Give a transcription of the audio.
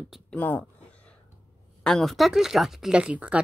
って言っても、2つしか引き出し使っ